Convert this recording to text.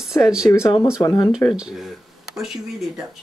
Said she was almost 100. Yeah. Was she really a Dutch?